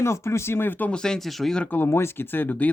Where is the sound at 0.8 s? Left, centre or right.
Centre.